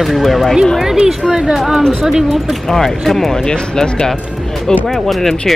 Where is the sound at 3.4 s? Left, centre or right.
Left.